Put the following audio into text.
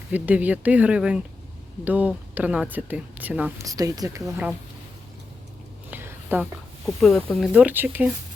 Від 9 гривень до 13 ціна стоїть за кілограм. Так, купили помідорчики.